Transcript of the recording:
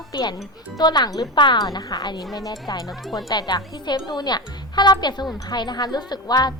เปลี่ยนตัวหลังหรือเปล่านะคะ อันนี้ไม่แน่ใจนะทุกคนแต่จากที่เซฟดูเนี่ย ถ้าเราเปลี่ยนสมุนไพรนะคะ รู้สึกว่า